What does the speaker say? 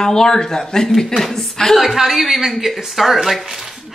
How large that thing is. I feel like, how do you even get started? Like,